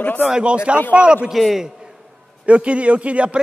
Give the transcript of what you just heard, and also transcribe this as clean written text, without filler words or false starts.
Competição, é igual os caras falam, porque eu queria.